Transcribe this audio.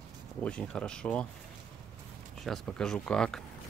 Очень хорошо. Сейчас покажу как.